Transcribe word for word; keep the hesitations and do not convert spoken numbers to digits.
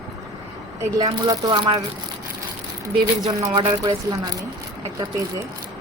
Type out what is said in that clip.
এগুলা মূলত আমার বেবির জন্য অর্ডার করেছিলাম আমি একটা পেজে।